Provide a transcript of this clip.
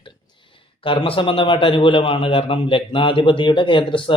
കർമ്മസംബന്ധമായിട്ട് അനുകൂലമാണ്. കാരണം ലഗ്നാധിപതിയുടെ കേന്ദ്ര.